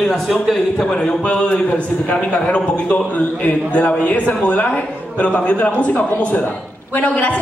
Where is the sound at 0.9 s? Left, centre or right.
Left.